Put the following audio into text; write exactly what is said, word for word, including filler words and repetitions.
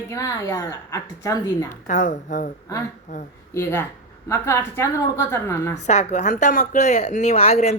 ಯಾ ಅಷ್ಟು ಚಂದ ಇನ್ನ. ಹೌದು ಹೌದು. ಆ? ಈಗ ಮಕ್ಕಳು ಅಷ್ಟು ಚಂದ ನೋಡ್ಕೋತಾರೆ ನನ್ನ. ಸಾಕು, ಅಂಥ ಮಕ್ಕಳು ನೀವು ಆಗ್ರಿ ಅಂತ.